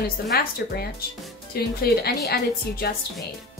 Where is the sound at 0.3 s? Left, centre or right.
Left.